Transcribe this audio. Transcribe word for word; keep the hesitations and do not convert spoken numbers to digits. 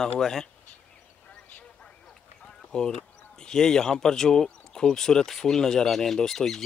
हुआ है। और ये यहाँ पर जो खूबसूरत फूल नज़र आ रहे हैं दोस्तों।